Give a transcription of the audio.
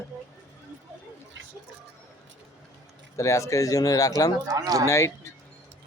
তাহলে আজকের জন্য রাখলাম। Good night.